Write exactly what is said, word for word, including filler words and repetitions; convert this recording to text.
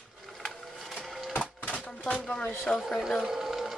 I'm playing by myself right now.